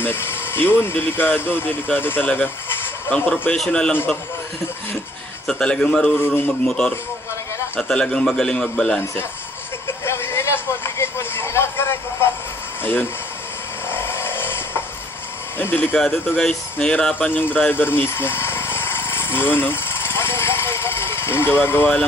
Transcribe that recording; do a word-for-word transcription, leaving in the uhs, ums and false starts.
Yun, delikado, delikado talaga. Pang professional lang to. Sa talagang marurunong magmotor at talagang magaling magbalanse. Ayun. Ayun, delikado to guys. Nahirapan yung driver mismo. Yun, no. Yun, gawa-gawa lang.